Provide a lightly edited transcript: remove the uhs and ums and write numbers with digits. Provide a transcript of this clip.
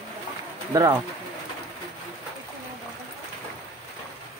Dara.